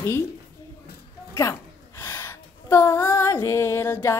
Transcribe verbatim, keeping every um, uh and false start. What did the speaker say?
Go. Four little ducks.